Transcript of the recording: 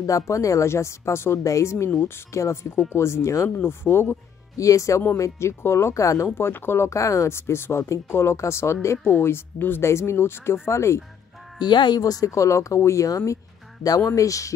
Da panela. Já se passou 10 minutos que ela ficou cozinhando no fogo e esse é o momento de colocar. Não pode colocar antes, pessoal, tem que colocar só depois dos 10 minutos que eu falei. E aí você coloca o inhame, dá uma mexida.